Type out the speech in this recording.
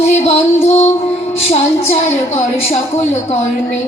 বন্ধ, সঞ্চার কর সকল কর্মে।